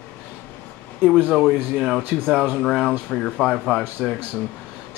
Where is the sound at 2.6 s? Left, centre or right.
Centre.